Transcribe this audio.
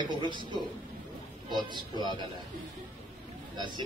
29 pod 9 agana.